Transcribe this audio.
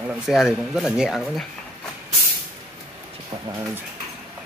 Lượng xe thì cũng rất là nhẹ các bác nhé. Khoảng